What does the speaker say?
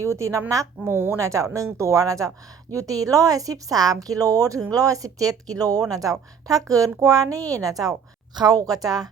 อยู่ตี้น้ำหนักหมูนะเจ้า นึ่งตั๋วนะเจ้า อยู่ตี้ 113 กิโลเถิง 117 กิโลนะเจ้า ถ้าเกินกว่านี้นะเจ้า เขาก็จะ